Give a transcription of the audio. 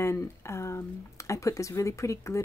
And I put this really pretty glitter.